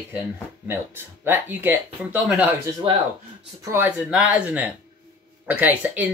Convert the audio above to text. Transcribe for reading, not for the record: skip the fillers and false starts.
Bacon melt. That you get from Domino's as well. Surprising that, isn't it? Okay, so in